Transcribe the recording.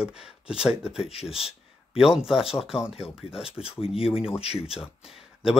to take the pictures. Beyond that, I can't help you. That's between you and your tutor. There